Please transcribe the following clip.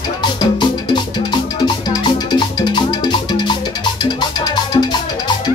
(no speech)